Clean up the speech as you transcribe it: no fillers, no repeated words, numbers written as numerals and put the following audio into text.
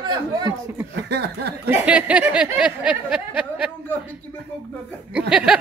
Он говорит, тебе Бог накажет.